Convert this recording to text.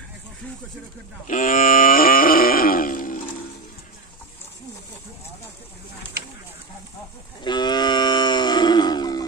(no speech)